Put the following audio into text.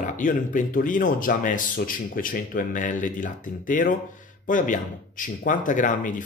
Io in un pentolino ho già messo 500 ml di latte intero, poi abbiamo 50 g di